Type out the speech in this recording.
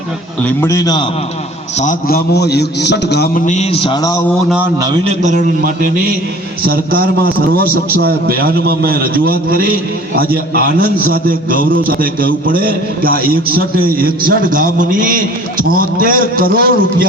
લીંબડીના 7 ગામો, 61 ગામની શાળાઓના નવીનીકરણ માટેની સરકારમાં સર્વ શિક્ષા અભિયાનમાં મેં રજૂઆત કરી. આજે આનંદ સાથે, ગૌરવ સાથે કહેવું પડે કે આ 61 61 ગામની 76 કરોડ રૂપિયા.